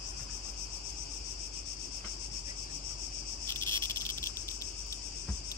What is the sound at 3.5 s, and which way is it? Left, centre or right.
Cricket, centre.